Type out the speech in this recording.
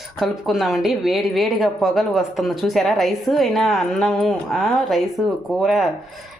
కలుపుకుందామండి. వేడి వేడిగా పొగలు వస్తుంది చూసారా. రైస్ అయినా అన్నము, రైసు కూర.